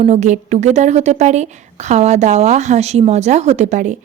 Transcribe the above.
কোনো get together হতে পারে, খাওয়া দাওয়া, হাসি মজা হতে পারে।